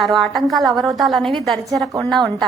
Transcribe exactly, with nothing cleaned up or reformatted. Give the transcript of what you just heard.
ఆటంకాలు, అవరోధాలు అనేవి దరిచేరకుండా ఉంటాయి.